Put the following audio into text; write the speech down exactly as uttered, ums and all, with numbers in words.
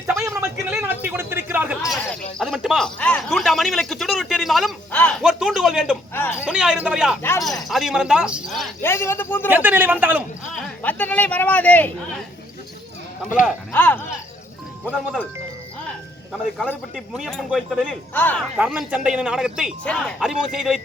சமயம் நமக்கு நிலைநாட்டி கொடுத்திருக்கிறார்கள். அது மட்டுமா, தூண்டா மணிவிளக்கு சுடருட்டு எறிந்தாலும் ஒரு தூண்டுகோல் வேண்டும். துணையா இருந்தவர் யார்? அதையும் மறந்தா ஏது வந்து பூந்துரும். எந்த நிலை வந்தாலும் வந்த நிலை மறவாதே. நம்மள முதல் முதல் நமது களரிப்பட்டி முனியப்பன் கோயில் திடலில் கர்ணன் சண்டை எனும் நாடகத்தை அறிமுகம் செய்து வைத்த.